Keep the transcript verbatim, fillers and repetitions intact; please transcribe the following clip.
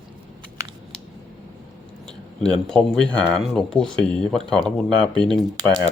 เหรียญพรหมวิหารหลวงปู่ศรีวัดเขาทับบุญนาคปีหนึ่งแปด